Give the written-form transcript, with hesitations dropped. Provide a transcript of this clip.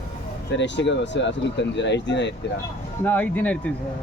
Sir, ಎಷ್ಟು ಹಸುಗಳು ತಂದಿದ್ದೀರಾ? ಎಷ್ಟು ದಿನ ಇರ್ತೀರಾ? ನಾ 5 ದಿನ ಇರ್ತೀನಿ ಸರ್.